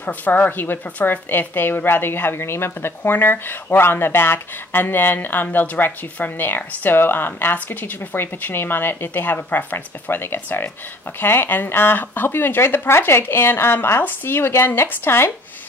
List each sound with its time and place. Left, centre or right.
0.0 s speech: left